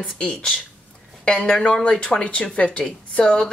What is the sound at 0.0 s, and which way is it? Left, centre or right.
A woman's voice, centre.